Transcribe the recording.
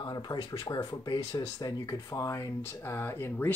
On a price per square foot basis than you could find in